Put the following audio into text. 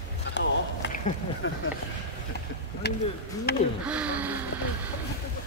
아니 근데.